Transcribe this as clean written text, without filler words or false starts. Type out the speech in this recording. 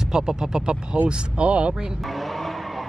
Post up.